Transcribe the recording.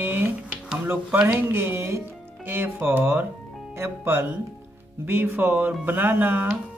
हम लोग पढ़ेंगे A for apple, B for banana,